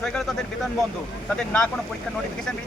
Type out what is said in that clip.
হয়ে গেল, তাদের বেতন বন্ধ, তাদের না কোনো পরীক্ষার নোটিফিকেশন।